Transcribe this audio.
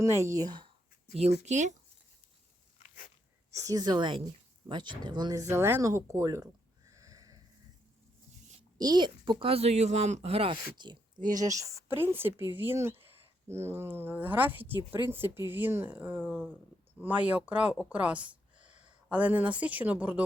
У неї гілки всі зелені. Бачите, вони зеленого кольору. І показую вам графіті. Він же ж, в принципі, графіті, в принципі, він має окрас, але не насичено бордовий.